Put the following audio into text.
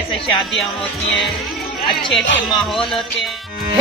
ऐसे शादियां होती हैं, अच्छे अच्छे माहौल होते हैं।